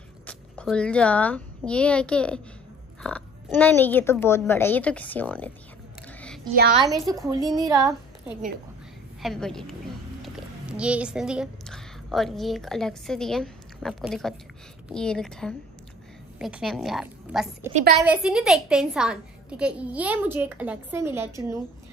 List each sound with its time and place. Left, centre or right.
0.3 s a woman's voice: centre
6.7 s a woman's voice: centre
9.2 s a woman's voice: centre
10.8 s a woman's voice: centre